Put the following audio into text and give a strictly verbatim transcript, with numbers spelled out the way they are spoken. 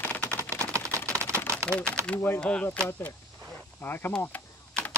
Hold it. You wait, hold up right there. All right, come on.